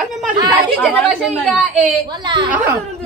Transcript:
A di Jɛnɛba Sɛki ka Voilà.